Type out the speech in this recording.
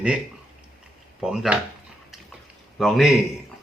นี้ ผมจะ ลองนี่